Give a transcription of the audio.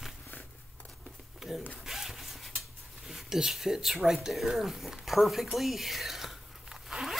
And this fits right there perfectly.